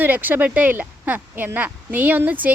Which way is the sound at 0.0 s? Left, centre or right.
Right.